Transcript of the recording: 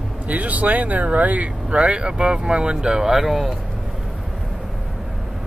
He's just laying there right above my window. I don't.